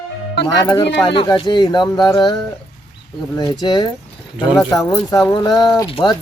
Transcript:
महानगरपालिकाचे इनामदार आपलं ह्याचे त्यांना सांगून सांगून बस.